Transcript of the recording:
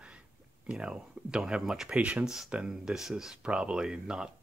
don't have much patience, then this is probably not